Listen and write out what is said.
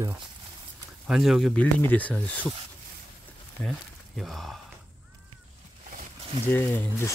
완전 여기 밀림이 됐어요. 숲. 예? 이야. 이제.